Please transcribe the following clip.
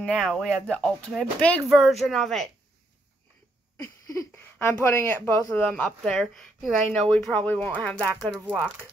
Now we have the ultimate big version of it. I'm putting it both of them up there because I know we probably won't have that good of luck.